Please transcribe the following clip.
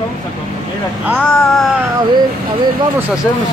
Vamos a comer aquí. Ah, a ver, vamos a hacernos.